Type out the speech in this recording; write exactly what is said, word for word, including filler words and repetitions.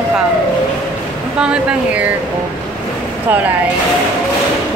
Cam. Ang pangit ng hair ko. Sorry.